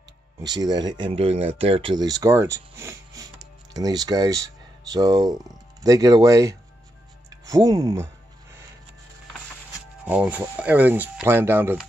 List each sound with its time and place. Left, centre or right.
0.6 s speech: centre
10.0 s speech: centre